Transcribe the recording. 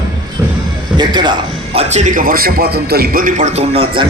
ఎక్కడ అత్యధిక వర్షపాతంతో ఇబ్బంది పడుతున్న.